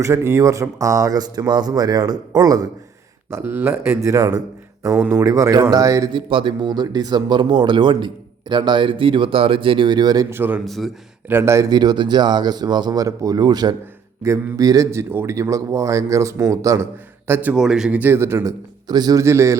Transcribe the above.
ഈ വർഷം ആഗസ്റ്റ് മാസം വരെയാണ് ഉള്ളത്. നല്ല എഞ്ചിനാണ്. ഞാൻ ഒന്നുകൂടി പറയാം, 2013 ഡിസംബർ മോഡൽ വണ്ടി, 2026 ജനുവരി വരെ ഇൻഷുറൻസ്, 2025 ആഗസ്റ്റ് മാസം വരെ പൊല്യൂഷൻ. ഗംഭീര എഞ്ചിൻ, ഓടിക്കുമ്പോഴൊക്കെ ഭയങ്കര സ്മൂത്താണ്. ടച്ച് പോളിഷിങ് ചെയ്തിട്ടുണ്ട്. തൃശ്ശൂർ ജില്ലയിലെ.